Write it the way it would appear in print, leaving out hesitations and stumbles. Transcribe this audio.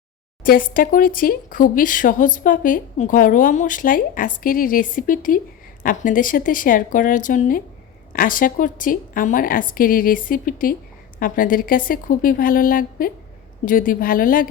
চেষ্টা করেছি খুবই সহজভাবে ঘরোয়া মশলায় আজকের এই রেসিপিটি আপনাদের সাথে শেয়ার করার জন্যে। আশা করছি আমার আজকের এই রেসিপিটি আপনাদের কাছে খুবই ভালো লাগবে। যদি ভালো লাগে